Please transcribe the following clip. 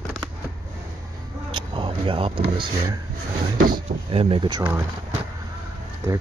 Oh, we got Optimus here. Nice. And Megatron. They're